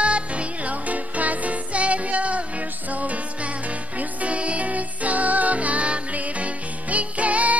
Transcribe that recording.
Belong to Christ the Savior, your soul is found. You sing a song, I'm living in.